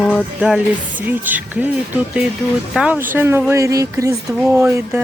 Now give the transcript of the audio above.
От далі свічки тут йдуть, та вже Новий рік, Різдво йде.